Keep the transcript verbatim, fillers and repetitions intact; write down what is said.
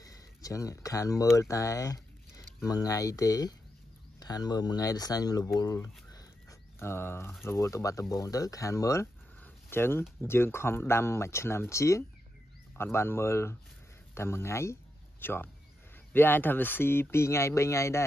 អញ្ចឹងខានមើលតែមួយថ្ងៃទេខានមើលមួយថ្ងៃដោយសារខ្ញុំរវល់អឺរវល់ទៅបាត់ដំបងទៅខានមើលអញ្ចឹងយើងខំដាំមួយឆ្នាំជាងអត់បានមើលតែមួយថ្ងៃជាប់វាអាចថាវាស៊ីពីរថ្ងៃបីថ្ងៃដែរ។